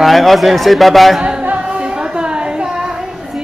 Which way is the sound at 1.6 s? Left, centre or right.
Centre.